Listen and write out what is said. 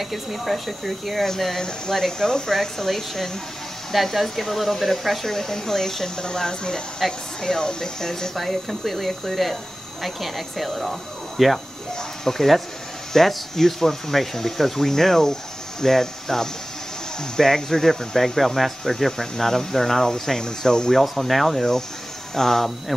That gives me pressure through here, and then let it go for exhalation. That does give a little bit of pressure with inhalation, but allows me to exhale, because if I completely occlude it, I can't exhale at all. Yeah. Okay, that's useful information, because we know that bags are different, bag valve masks are different, they're not all the same. And so we also now know, and